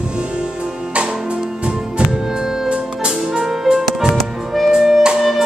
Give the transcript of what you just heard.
(no speech)